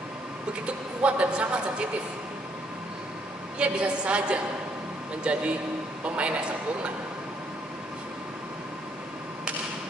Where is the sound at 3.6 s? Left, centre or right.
Right.